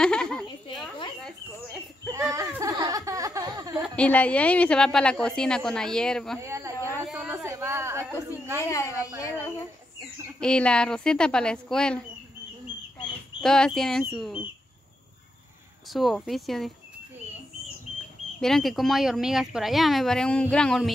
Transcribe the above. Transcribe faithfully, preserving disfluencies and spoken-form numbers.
Y la Jamie se va para la cocina con la hierba. Ella la hierba solo se va a la cocinera de la hierba. Y la Rosita para la escuela. Todas tienen su, su oficio. Dijo. Sí. Vieron que como hay hormigas por allá, me parece un gran hormiguero.